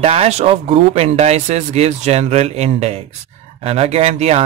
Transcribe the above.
Dash of group indices gives general index. And again the